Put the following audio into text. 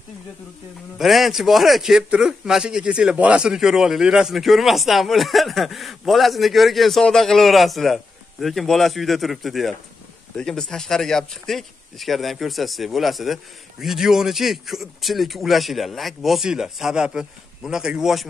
Uyda turibdi endi uni. Birinchi bora kelib turib, mana shu yerga kelsanglar, bolasini ko'rib olinglar, enasini ko'rmasdan bular. Bolasini ko'rib keyin savdo qilaverasizlar. Lekin bolasi uyda turibdi deyapti. Lekin biz tashqariga olib chiqdik, ichkarida ham ko'rsatsak bo'lasidi. Videoni-chi ko'pchilik ulashinglar, like bosinglar. Sababi bunaqa yuvosh.